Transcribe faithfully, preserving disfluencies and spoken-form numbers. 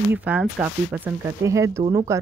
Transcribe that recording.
भी फैंस काफ़ी पसंद करते हैं। दोनों का।